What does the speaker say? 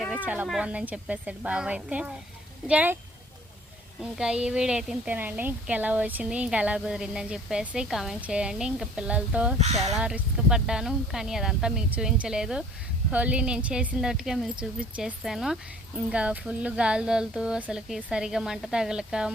చాలా బాగుందని చెప్పేసాడు బాబా అయితే. జడ ఇంకా ఈ వీడియో అయితే ఇంతేనండి. ఇంకెలా వచ్చింది, ఇంకా ఎలా కుదిరిందని చెప్పేసి కామెంట్ చేయండి. ఇంకా పిల్లలతో చాలా రిస్క్ పడ్డాను, కానీ అదంతా మీకు చూపించలేదు. హోలీ నేను చేసిందట్టుగా మీకు చూపించేస్తాను. ఇంకా ఫుల్ గాలి తోలుతూ అసలుకి సరిగా మంట తగలక.